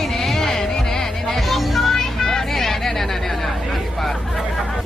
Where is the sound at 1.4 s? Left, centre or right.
Centre.